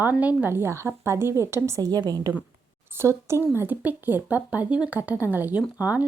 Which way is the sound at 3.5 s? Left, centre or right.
Right.